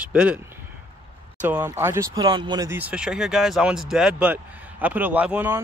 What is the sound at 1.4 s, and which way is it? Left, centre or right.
Speech, centre.